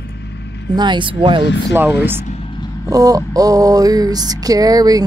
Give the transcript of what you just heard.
Nice wildflowers. Oh, you're scaring.